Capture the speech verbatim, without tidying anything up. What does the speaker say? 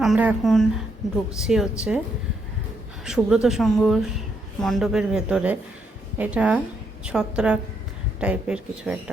আমরা এখন ঢুকছি হচ্ছে সুব্রত সংঘ মণ্ডপের ভেতরে। এটা ছত্রাক টাইপের কিছু একটা।